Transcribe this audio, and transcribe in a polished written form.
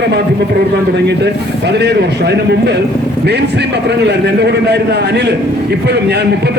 മാധ്യമ പ്രവർത്തനം തുടങ്ങിയിട്ട് 17 വർഷം. അതിന് മുമ്പ് മെയിൻ സ്ട്രീം പത്രങ്ങളായിരുന്നു. എന്റെ കൂടെ ഉണ്ടായിരുന്ന അനിൽ ഇപ്പോഴും ഞാൻ.